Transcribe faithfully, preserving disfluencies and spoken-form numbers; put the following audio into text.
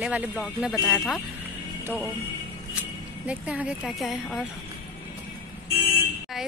वाले ब्लॉग में बताया था। तो देखते हैं आगे क्या क्या है। और।